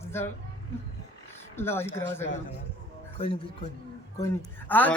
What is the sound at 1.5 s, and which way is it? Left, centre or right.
Speech, centre.